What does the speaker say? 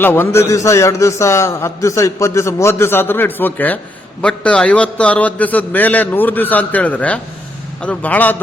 ಅಲ್ಲ, ಒಂದು ದಿವಸ, 2 ದಿವಸ, 10 ದಿವಸ, 20 ದಿವಸ, 30 ದಿವಸ ಆದ್ರೂ it's okay. But 50-60 ದಿವಸದ ಮೇಲೆ 100 ದಿವಸ ಅಂತ ಹೇಳಿದ್ರೆ ಅದು ಬಹಳ.